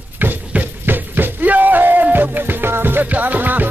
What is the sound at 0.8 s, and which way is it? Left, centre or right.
Music, right.